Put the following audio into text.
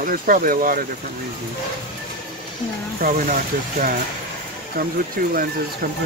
There's probably a lot of different reasons. Yeah. Probably not just that. Comes with two lenses, comes with